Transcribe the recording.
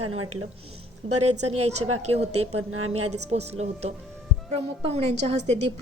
छान वाटलं. बरेच जण यायचे बाकी होते, पण आम्ही आधीच पोचलो होतो. प्रमुख पाहुण्यांच्या हस्ते दीप.